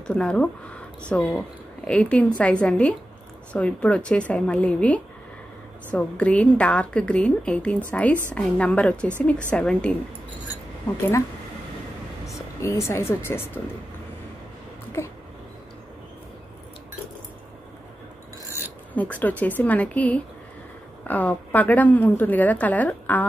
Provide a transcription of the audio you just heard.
అడుగుతున్నారు. So 18 size అండి. So ఇప్పుడు వచ్చేసాయి మళ్ళీ ఇవి. So green, dark green, 18 size and number వచ్చేసి మీకు 17. ఓకేనా? సో ఈ సైజ్ వచ్చేస్తుంది. ఓకే, నెక్స్ట్ వచ్చేసి మనకి పగడం ఉంటుంది కదా కలర్, ఆ